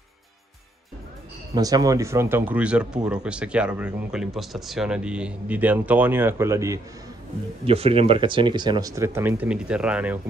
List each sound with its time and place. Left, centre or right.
1.5 s speech: centre
7.6 s speech: right; by 10.1 s centre